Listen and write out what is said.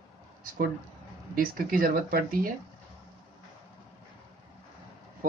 इसको डिस्क की ज़रूरत पड़ती है।